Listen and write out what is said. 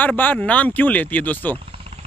बार नाम क्यों लेती है दोस्तों?